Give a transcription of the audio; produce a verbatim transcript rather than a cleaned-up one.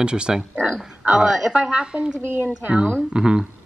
Interesting. Yeah. I'll, uh, if I happen to be in town, Mm-hmm.